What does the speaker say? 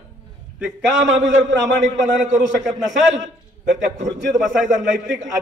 ते काम आम्ही जर प्रामाणिकपणानं करू शकत नसाल तर त्या खुर्चीत बसायचा नैतिक.